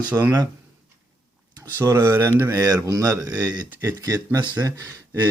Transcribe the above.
Sonra öğrendim, eğer bunlar etki etmezse.